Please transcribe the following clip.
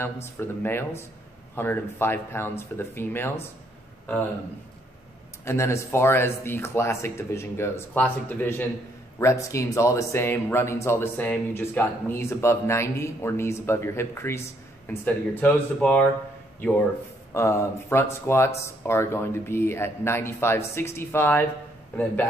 Pounds for the males, 105 pounds for the females. And then as far as the classic division goes, classic division, rep scheme's all the same, running's all the same. You just got knees above 90 or knees above your hip crease instead of your toes to bar. Your front squats are going to be at 95, 65, and then back.